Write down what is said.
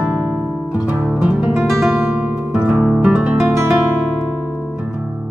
(no speech)